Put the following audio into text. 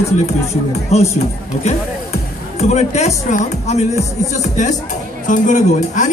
Lift your shoe and her shoes, okay? So for a test round, I mean, it's just a test. So I'm gonna go. And